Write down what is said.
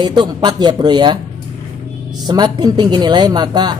Itu 4 ya bro ya. Semakin tinggi nilai maka